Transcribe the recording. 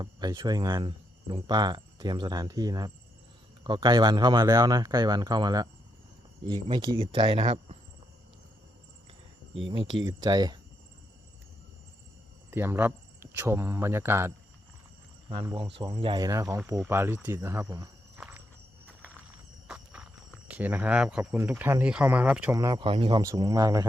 ไปช่วยงานลุงป้าเตรียมสถานที่นะครับ ก็ใกล้วันเข้ามาแล้วนะ ใกล้วันเข้ามาแล้ว อีกไม่กี่อึดใจนะครับ อีกไม่กี่อึดใจ เตรียมรับชมบรรยากาศ งานบวงสรวงใหญ่นะของปู่ปาริจิตนะครับผม โอเคนะครับ ขอบคุณทุกท่านที่เข้ามารับชมนะครับ ขอให้มีความสุขมากๆนะครับ